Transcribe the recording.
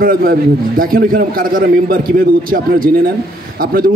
দেখেন ওইখানে কারা কারা মেম্বার কীভাবে হচ্ছে, আপনারা জেনে নেন। আপনাদের।